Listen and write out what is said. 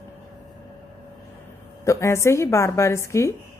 तो ऐसे ही बार बार इसकी